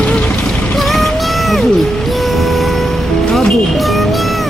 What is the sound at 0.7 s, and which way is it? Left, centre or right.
Music, centre.